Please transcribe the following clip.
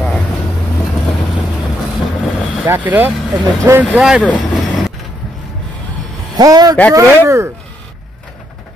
Back it up and then turn driver. Hard Back driver. It up.